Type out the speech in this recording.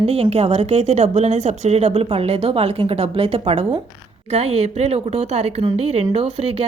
ఇంకెవరికైతే డబ్బులు అనేది సబ్సిడీ డబ్బులు పడలేదో వాళ్ళకి ఇంకా డబ్బులు అయితే పడవు. ఇక ఏప్రిల్ 1వ తారీఖు నుండి రెండో ఫ్రీ గ్యాస్.